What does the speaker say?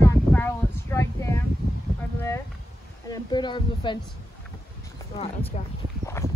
Try and barrel it straight down over there and then boot over the fence. Alright, let's go.